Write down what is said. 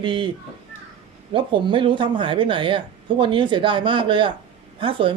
ดี แล้วผมไม่รู้ทำหายไปไหนอ่ะ ทุกวันนี้เสียดายมากเลยอ่ะพระสวย